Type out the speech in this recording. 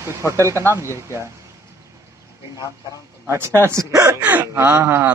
कुछ होटल का नाम भी है क्या? अच्छा। हाँ।